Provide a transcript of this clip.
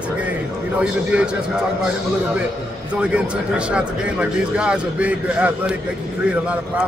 A game. You know, even DHS, we talked about him a little bit. He's only getting 2-3 shots a game. Like, these guys are big, they're athletic, they can create a lot of problems.